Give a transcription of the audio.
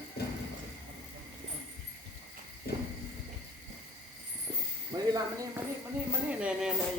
มานี่ละ มานี่ มานี่ มานี่ มานี่ แน่ แน่ แน่